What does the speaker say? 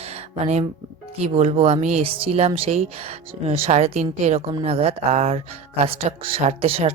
মানে কি বলবো, আমি এসছিলাম সেই 3:30 এরকম নাগাদ, আর কাজটা সারতে সারতে।